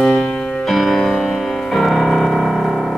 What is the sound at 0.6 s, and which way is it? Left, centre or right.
Music, centre.